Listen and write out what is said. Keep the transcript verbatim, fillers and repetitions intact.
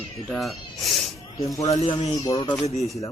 এটা টেম্পোরারি আমি এই বড় টবে দিয়েছিলাম।